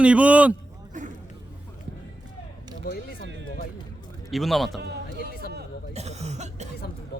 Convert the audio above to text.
2분. 뭐 1, 2, 3등 뭐가 있나? 2분 남았다고. 아니 1, 2, 3등 뭐가 있어? 1, 2, 3등 뭐가.